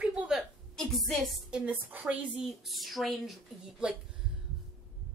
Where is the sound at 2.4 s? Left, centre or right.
Centre.